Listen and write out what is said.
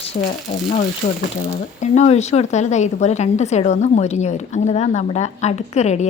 എണ്ണ ഒഴിച്ചു കൊടുത്തിട്ടുള്ളത്. എണ്ണ ഒഴിച്ചു കൊടുത്താൽ ദാ ഇതുപോലെ രണ്ട് സൈഡും ഒന്ന് മൊരിഞ്ഞ് വരും. അങ്ങനെ ദാ നമ്മുടെ അടുക്ക് റെഡി.